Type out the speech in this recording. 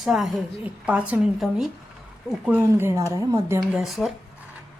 आहे, एक 5 मिनटं मी उकळून घेणार आहे मध्यम गॅसवर.